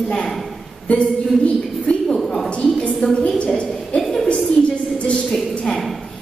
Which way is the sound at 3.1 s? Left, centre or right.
Left.